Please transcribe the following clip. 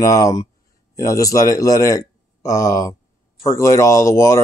You know, just let it percolate all the water.